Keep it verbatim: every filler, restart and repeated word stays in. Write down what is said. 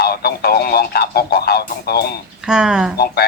เขาตรงตรงๆมองสามหกก็เขาตรงตรง ค่ะ ๆมองแป